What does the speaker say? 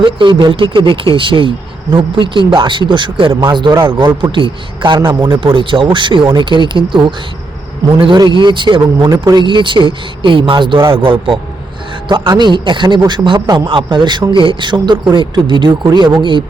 এই বেলটিকে দেখে সেই 90 কিংবা 80 দশকের মাছ ধরার গল্পটি কার না মনে পড়েছে? অবশ্যই অনেকেরই কিন্তু মনে ধরে গিয়েছে এবং মনে পড়ে গিয়েছে এই মাছ ধরার গল্প। তো আমি এখানে বসে ভাবলাম আপনাদের সঙ্গে সুন্দর করে একটু ভিডিও করি এবং এই